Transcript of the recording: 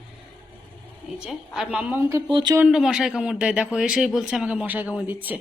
এই যে, আর মাম্মামকে প্রচণ্ড মশাই কামড় দেয়, দেখো এসেই বলছে আমাকে মশাই কামড় দিচ্ছে।